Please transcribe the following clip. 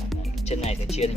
Chân này sẽ chia thành.